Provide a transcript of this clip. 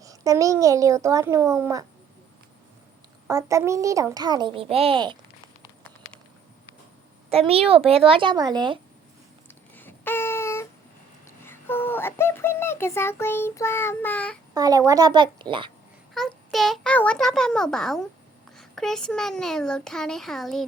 သမီးငယ်လေးကိုသွားနှိုးအောင်မ။အော်သမီးလေးတောင်ထနေပြီပဲ။သမီးတို့ဘယ်သွားကြမှာလဲ။ အဲဟိုအသစ်ဖွင့်တဲ့ကစားကွင်းသွားမှာ။ ဘာလဲ water park လား။ ဟုတ်တယ်။အဲ water park မဟုတ်ပါဘူး။ Christmas နဲ့လုပ်ထားတဲ့ဟာလေး။